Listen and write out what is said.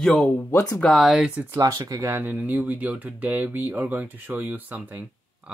Yo, what's up guys, it's Lashik again in a new video. Today we are going to show you something.